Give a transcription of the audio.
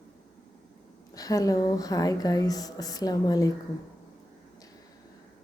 Hello, hi guys, അസ്സലാമു അലൈക്കും.